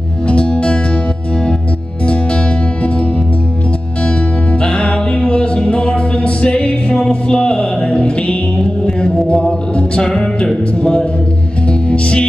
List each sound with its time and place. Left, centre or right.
0.3 s music: left
4.0 s music: left